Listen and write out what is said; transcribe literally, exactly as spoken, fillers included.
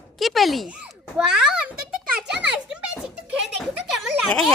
কি পেলি? ওয়াও, আমি তো একটা কাঁচা আইসক্রিম পেয়েছি, একটু খেয়ে দেখি তো কেমন লাগে। হ্যাঁ।